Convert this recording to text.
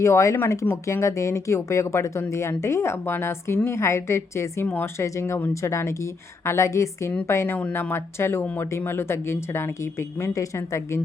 ఈ ఆయిల్ మనకి ముఖ్యంగా దేనికి ఉపయోగపడుతుంది అంటే మన స్కిన్ని హైడ్రేట్ చేసి మాయిశ్చరైజింగ్గా ఉంచడానికి, అలాగే స్కిన్ పైన ఉన్న మచ్చలు, మొటిమలు తగ్గించడానికి, పిగ్మెంటేషన్.